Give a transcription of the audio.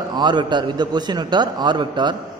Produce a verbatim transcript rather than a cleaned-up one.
R vector, with the position vector r vector.